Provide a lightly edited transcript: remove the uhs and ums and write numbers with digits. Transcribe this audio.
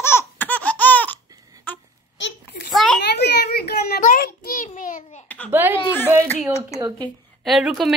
It's never ever gonna birdie. Birdie, birdie, okay, okay. रुको, मैं।